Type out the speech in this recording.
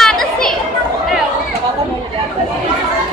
Atas sih. Ayo.